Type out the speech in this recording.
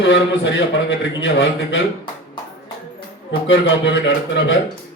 வாரமும் சரியா பணம் கட்டிருக்கீங்க, வாழ்த்துக்கள். குக்கர் காம்போவின் அடுத்த நபர்.